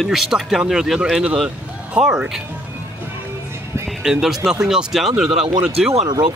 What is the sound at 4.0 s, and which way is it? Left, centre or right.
Speech, centre.